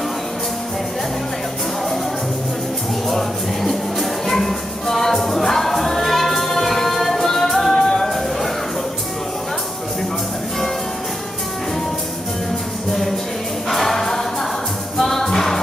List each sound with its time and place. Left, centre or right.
3.1 s music: centre
13.7 s choir: centre
15.0 s music: centre